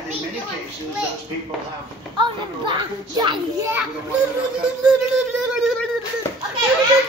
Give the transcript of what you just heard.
In many cases, those people have criminal records and we don't want them in our country. Okay.